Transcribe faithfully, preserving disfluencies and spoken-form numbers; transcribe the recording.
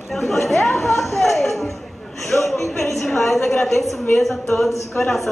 Eu votei! Fico feliz demais, agradeço mesmo a todos de coração.